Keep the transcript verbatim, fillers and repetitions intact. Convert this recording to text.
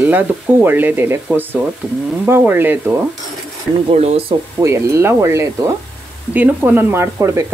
ಎಲ್ಲದಕ್ಕೂ ಒಳ್ಳೇದು ಎಲೆಕೋಸು, ತುಂಬ ಒಳ್ಳೆಯದು. ಹಣ್ಣುಗಳು, ಸೊಪ್ಪು ಎಲ್ಲ ಒಳ್ಳೆಯದು. ದಿನಕ್ಕೊಂದೊಂದು ಮಾಡ್ಕೊಳ್ಬೇಕು.